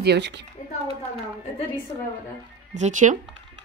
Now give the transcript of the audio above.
Девочки. Это вот она. Это рисовая вода. Зачем?